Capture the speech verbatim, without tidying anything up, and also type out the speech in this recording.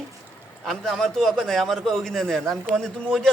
আমি তো আমার তো ওকে নাই, আমার ওইখানে নেন। আমি কোন তুমি ওইটা।